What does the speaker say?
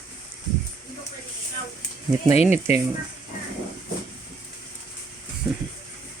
Init na init eh.